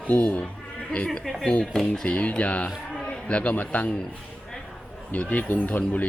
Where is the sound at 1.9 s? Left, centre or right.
Left.